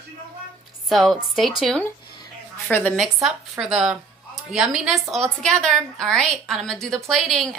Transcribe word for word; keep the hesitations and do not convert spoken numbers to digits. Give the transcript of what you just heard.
So stay tuned for the mix up, for the yumminess all together. All right, and I'm gonna do the plating.